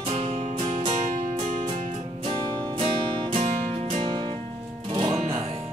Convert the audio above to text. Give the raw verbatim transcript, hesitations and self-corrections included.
All night.